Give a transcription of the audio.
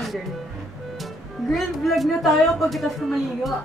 Girl. Girl, vlog na tayo pagkatapos ko maligo.